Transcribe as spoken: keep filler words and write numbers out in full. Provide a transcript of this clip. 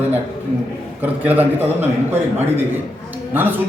ಕರೆದು ಕೇಳ್ದಂಗಿತ್ತು. ಅದನ್ನು ನಾವು ಎನ್ಕ್ವೈರಿ ಮಾಡಿದ್ದೀವಿ. ನಾನು ಸೂಚನೆ.